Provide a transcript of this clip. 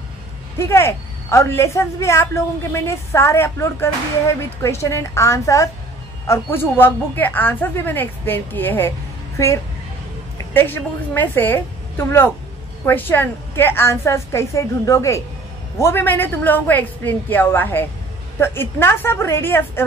ठीक है। और लेसन्स भी आप लोगों के मैंने सारे अपलोड कर दिए हैं with question and answers, और कुछ वर्कबुक के आंसर्स भी मैंने एक्सप्लेन किए हैं। फिर टेक्स्ट बुक्स में से तुम लोग क्वेश्चन के आंसर्स कैसे ढूंढोगे वो भी मैंने तुम लोगों को एक्सप्लेन किया हुआ है। तो इतना सब रेडी।